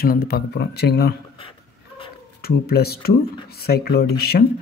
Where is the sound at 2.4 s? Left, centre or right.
Left.